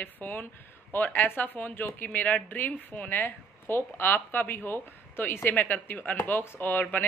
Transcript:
Phone, और ऐसा phone जो कि मेरा ड्रीम फ़ोन है, होप आपका भी हो। तो इसे मैं करती हूँ अनबॉक्स और बने।